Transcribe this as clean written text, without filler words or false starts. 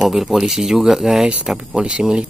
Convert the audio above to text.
Mobil polisi juga guys, tapi polisi militer.